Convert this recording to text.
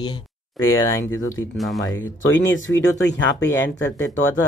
Player आएंगे तो इतना मारे। तो इन इस वीडियो तो यहाँ पे एंड करते। तो अगर।